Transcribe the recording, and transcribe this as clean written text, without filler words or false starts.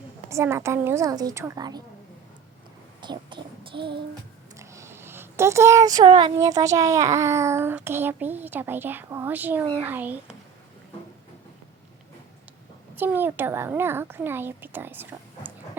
ဇက်မှာတမျိုးစုံစီထွက်ကြတယ်။ Okay. ကဲကဲဆိုတော့အမြဲသွားကြရအောင်။ကဲရောက်ပြီတပိုက်တဲ့။အော်ရှင်ဟာရီကျမရတော့ပါဘူးနော်ခုနရပြီးတော့ဆိုတော့။